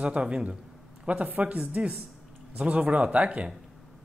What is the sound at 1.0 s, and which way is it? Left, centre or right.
Speech, right.